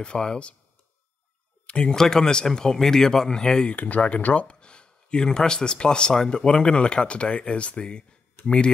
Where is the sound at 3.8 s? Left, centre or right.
Left.